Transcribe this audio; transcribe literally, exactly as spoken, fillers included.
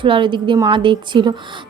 আর ওদিক দিয়ে মা দেখছিল।